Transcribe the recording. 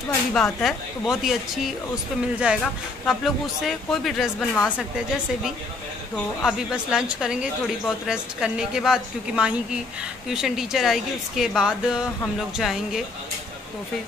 वाली बात है, तो बहुत ही अच्छी उस पर मिल जाएगा। तो आप लोग उससे कोई भी ड्रेस बनवा सकते हैं जैसे भी। तो अभी बस लंच करेंगे, थोड़ी बहुत रेस्ट करने के बाद, क्योंकि माही की ट्यूशन टीचर आएगी, उसके बाद हम लोग जाएंगे। तो फिर।